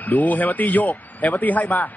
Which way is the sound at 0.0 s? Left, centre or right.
Left.